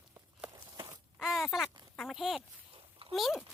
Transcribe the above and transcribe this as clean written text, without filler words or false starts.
สลัดต่างประเทศ มิ้นท์